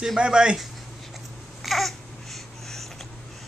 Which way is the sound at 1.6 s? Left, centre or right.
Centre.